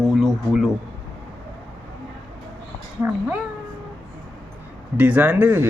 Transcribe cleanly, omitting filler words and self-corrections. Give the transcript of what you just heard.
Hulu Hulu design দেখেছিস?